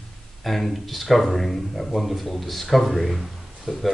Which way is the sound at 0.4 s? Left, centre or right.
Centre.